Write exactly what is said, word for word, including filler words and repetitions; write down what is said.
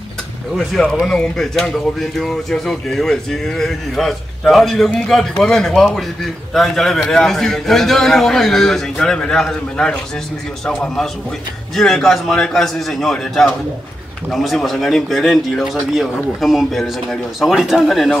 Ewe si akhabana umbechanga khubindu syosoke ewe si yirasi. Walile kumukati kwa bene kwakhulipile. Tanjalebele Enjala ne wakhaile. Njalebele yakhe sembenale khusisio sakwa masubuhi. Njile ekasi mala ekasi senyole tawe. Namusima sangali mpele ndile khusabiewe. Nemumbele sangali. Sakhulitanga nena.